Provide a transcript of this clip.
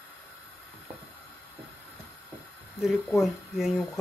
Далеко я не ухожу.